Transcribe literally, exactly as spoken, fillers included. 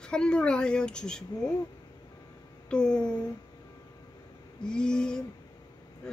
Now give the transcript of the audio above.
선물하여 주시고 또 이.